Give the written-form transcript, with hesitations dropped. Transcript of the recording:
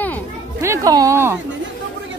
그러니까.